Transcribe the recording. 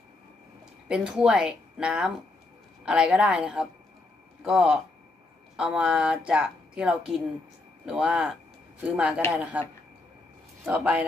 เป็นถ้วยน้ำ อะไรก็ได้นะครับ ก็ เอามาจากที่เรากินหรือว่าซื้อมาก็ได้นะครับ ต่อไป